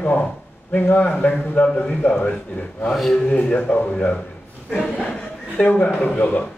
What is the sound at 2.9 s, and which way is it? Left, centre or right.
Speech, centre.